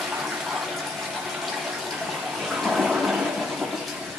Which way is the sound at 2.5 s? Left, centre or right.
Centre.